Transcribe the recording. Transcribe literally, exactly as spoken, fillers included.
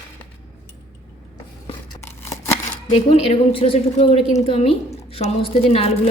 দেখুন, এরকম ছোটো ছোটো টুকরো করে কিন্তু আমি সমস্ত যে নালগুলো।